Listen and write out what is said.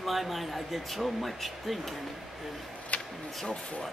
My mind, I did so much thinking and so forth.